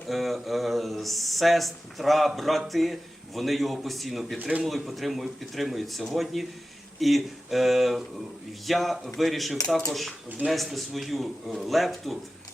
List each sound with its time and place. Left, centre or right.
0.1 s speech: centre